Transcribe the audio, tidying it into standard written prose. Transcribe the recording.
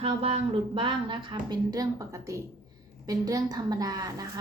เข้าบ้างหลุดบ้างนะคะ เป็นเรื่องปกติ เป็นเรื่องธรรมดานะคะ